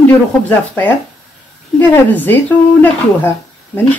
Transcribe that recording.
نديرو خبزه فطير، نديرها بالزيت وناكلوها. مانيش.